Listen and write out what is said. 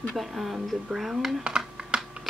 But the brown